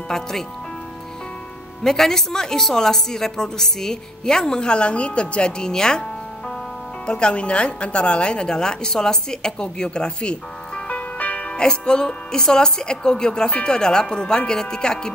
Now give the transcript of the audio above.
Simpatrik. Mekanisme isolasi reproduksi yang menghalangi terjadinya perkawinan antara lain adalah isolasi ekogeografi. Isolasi ekogeografi itu adalah perubahan genetika akibat